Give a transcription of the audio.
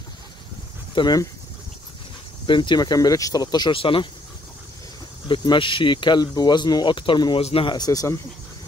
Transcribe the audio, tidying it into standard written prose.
تمام. بنتي ما كملتش 13 سنة، بتمشي كلب وزنه أكتر من وزنها أساسا.